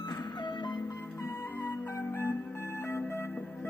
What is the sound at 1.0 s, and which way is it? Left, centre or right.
Music, left.